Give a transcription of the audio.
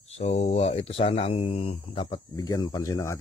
So ito sana ang dapat bigyan pansin ng ating